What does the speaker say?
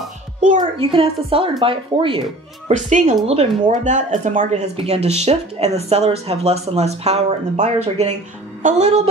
Or you can ask the seller to buy it for you. We're seeing a little bit more of that as the market has begun to shift and the sellers have less and less power and the buyers are getting a little bit